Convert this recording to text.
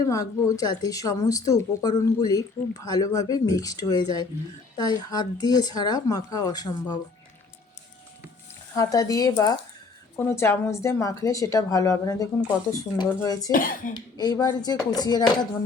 মাখবো যাতে সমস্ত উপকরণগুলি খুব ভালোভাবে মিক্সড হয়ে যায়, তাই হাত দিয়ে ছাড়া মাখা অসম্ভব। হাতা দিয়ে বা কোনো চামচ দিয়ে মাখলে সেটা ভালো হবে না। দেখুন কত সুন্দর হয়েছে। এইবার যে কুচিয়ে রাখা ধনে।